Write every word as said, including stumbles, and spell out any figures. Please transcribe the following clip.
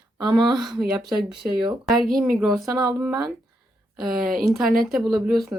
Ama yapacak bir şey yok. Dergiyi Migros'tan aldım ben. Ee, internette bulabiliyorsunuz.